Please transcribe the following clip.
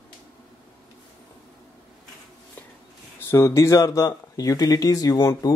So these are the utilities you want to